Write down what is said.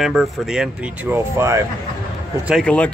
Member for the NP205. We'll take a look.